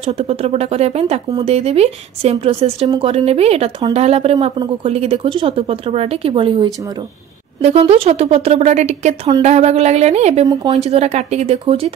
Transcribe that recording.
ଛତୁ ପତ୍ରପୋଡ଼ା କରିବା ପାଇଁ, ତାକୁ ମୁଁ ଦେଇଦେବି। ସେମ୍ ପ୍ରୋସେସ୍ରେ ମୁଁ କରିନେବି। ଏଇଟା ଥଣ୍ଡା ହେଲା ପରେ ମୁଁ ଆପଣଙ୍କୁ ଖୋଲିକି ଦେଖାଉଛି ଛତୁ ପତ୍ରପୋଡ଼ାଟି କିଭଳି ହୋଇଛି ମୋର। ଦେଖନ୍ତୁ, ଛତୁ ପତ୍ରପୋଡ଼ାଟି ଟିକେ ଥଣ୍ଡା ହେବାକୁ ଲାଗିଲାଣି। ଏବେ ମୁଁ କଇଁଚି ଦ୍ୱାରା କାଟିକି ଦେଖାଉଛି।